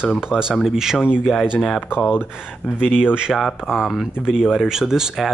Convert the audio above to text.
7 Plus, I'm going to be showing you guys an app called Videoshop Video Editor. So this app